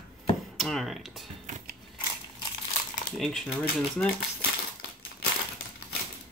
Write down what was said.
Alright. The Ancient Origins next.